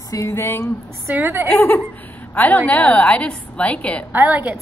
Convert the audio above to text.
Soothing. Soothing? I don't know. I just like it. I like it.